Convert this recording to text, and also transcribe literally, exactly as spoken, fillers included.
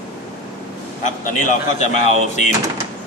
ครับ ตอนนี้เราก็จะมาเอาซีล